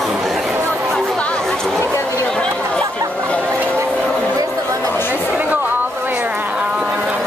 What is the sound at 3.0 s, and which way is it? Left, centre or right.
Chatter, right.